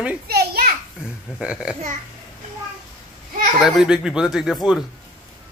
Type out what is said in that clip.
Me? Say yes. So time for the big people to take their food.